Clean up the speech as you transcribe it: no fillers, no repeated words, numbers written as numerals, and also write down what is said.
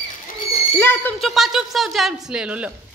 ले तुम चुपा चुप सब जेम्स ले लो, लो।